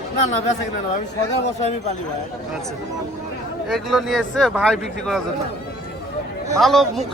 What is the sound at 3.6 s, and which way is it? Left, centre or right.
A man's voice, centre.